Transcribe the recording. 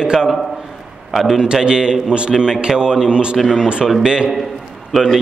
Kaŋ, a dunta jee musilime kewo niŋ musilime musoolu bee. Londi.